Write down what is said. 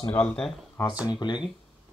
निकालते हैं, हाथ से नहीं खुलेगी।